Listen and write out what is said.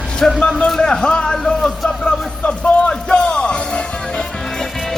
Шерману Легалю забрали з собою.